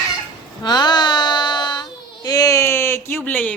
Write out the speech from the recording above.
હા, એ ક્યુબ લઈ.